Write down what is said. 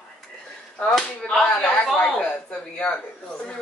I don't even know how to act like her, to be honest.